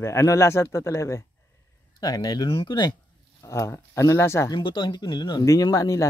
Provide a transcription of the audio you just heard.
Ano lasa to, Talebe? Ay, nailunon ko na eh. Ah, ano lasa? Yung buto hindi ko nilunon. Hindi nyo maanila.